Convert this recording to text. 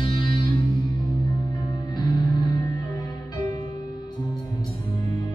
(no speech)